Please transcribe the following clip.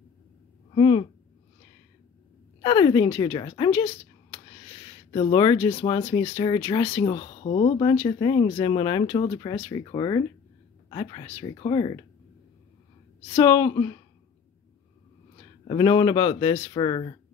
Another thing to address. The Lord just wants me to start addressing a whole bunch of things. And when I'm told to press record, I press record. So I've known about this for